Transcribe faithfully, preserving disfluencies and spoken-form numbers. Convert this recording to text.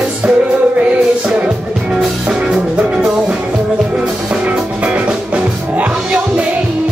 Inspiration. Look no further. I'm your name.